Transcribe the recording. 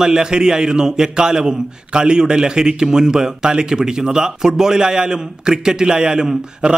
ലഹരിയായിരുന്നു എക്കാലവും കളിയുടെ ലഹരിക്ക് മുൻപ് തലയ്ക്ക് പിടിക്കുന്നത്. ഫുട്ബോളിലായാലും ക്രിക്കറ്റിലായാലും.